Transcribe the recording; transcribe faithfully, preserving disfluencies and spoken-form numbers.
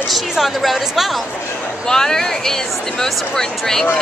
She's on the road as well. Water is the most important drink.